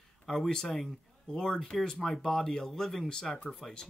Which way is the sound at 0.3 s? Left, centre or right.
Centre.